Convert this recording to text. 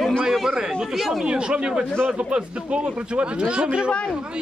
Має варення. Ну то що мені робити? Зараз збитково працювати? Чи що мені робити?